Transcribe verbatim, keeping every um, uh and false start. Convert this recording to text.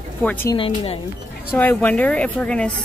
fourteen ninety-nine. So I wonder if we're gonna